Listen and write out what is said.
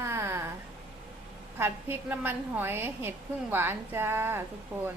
ผัดพริกน้ำมันหอยเห็ดผึ้งหวานจ้าทุกคน